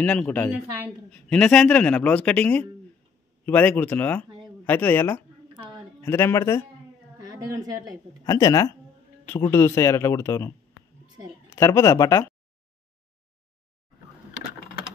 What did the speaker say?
నిన్న అనుకుంటా అది. నిన్న సాయంత్రం. నిన్న సాయంత్రం నేనా బ్లౌజ్ కటింగ్? ఇప్పుడు అదే కుడుతున్నావా? అవుతుందా ఎలా? ఎంత టైం పడుతుంది? అంతేనా? కుట్టు చూస్తా ఎలా అట్లా కుడతావు నువ్వు. సరిపోతుందా బట్ట?